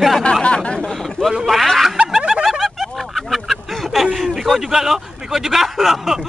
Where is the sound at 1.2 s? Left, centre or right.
Centre.